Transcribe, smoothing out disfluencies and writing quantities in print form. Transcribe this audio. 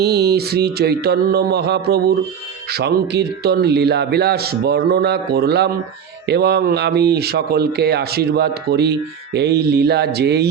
শ্রী চৈতন্য মহাপ্রভুর সংকীর্তন লীলাবিলাস বর্ণনা করলাম এবং আমি সকলকে আশীর্বাদ করি, এই লীলা যেই।